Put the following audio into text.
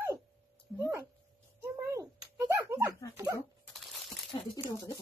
Mine. Mine.